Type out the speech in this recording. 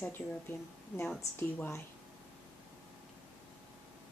Said europium. Now it's dy.